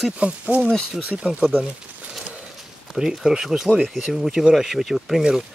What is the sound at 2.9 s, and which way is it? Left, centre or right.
Speech, centre.